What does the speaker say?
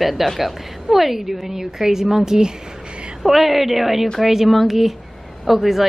That duck up. What are you doing, you crazy monkey? What are you doing, you crazy monkey? Oaklee's like,